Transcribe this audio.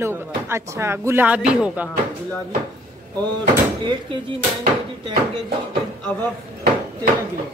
होगा। अच्छा, गुलाबी होगा। हाँ, गुलाबी। और 8 kg, 9 kg, 10 kg above 13 kilo।